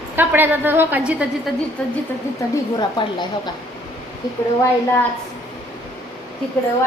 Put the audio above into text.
कपड्याचा तर हो का जिथं जिथं जिथं जिथं तिथं ढिगुरा पडलाय हो का. तिकडं वायलाच तिकडं.